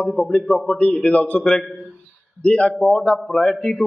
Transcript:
The public property, it is also correct. They accord a priority to